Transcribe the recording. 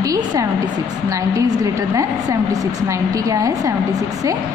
76, 90 is greater than 76। 90 क्या है, 76 से।